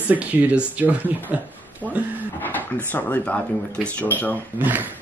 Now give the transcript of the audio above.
The cutest, Georgia. What? I'm just not really vibing with this, Georgia.